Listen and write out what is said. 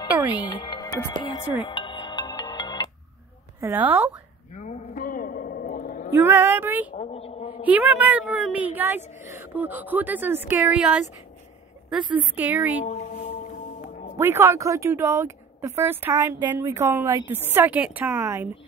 Three. Let's answer it. Hello? You remember me? He remembered me, guys. Oh, this is scary, guys. This is scary. We called Cartoon Dog the first time, then we call him like the second time.